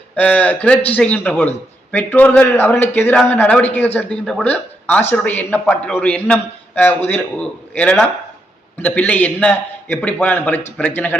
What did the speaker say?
கிளர்ச்சி செய்கின்ற பொழுது, பெற்றோர்கள் அவர்களுக்கு எதிராக நடவடிக்கைகள் செலுத்துகின்ற பொழுது ஆசிரியருடைய எண்ணப்பாட்டில் ஒரு எண்ணம் எழலாம், இந்த பிள்ளை என்ன எப்படி போனாலும் பிரச்சனை.